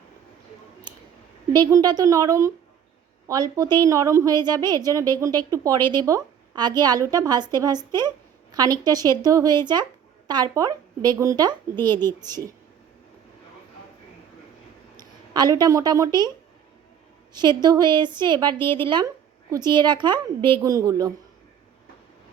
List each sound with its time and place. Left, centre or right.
1.5 s a woman's voice: centre
14.9 s speech: centre
17.3 s a woman's voice: centre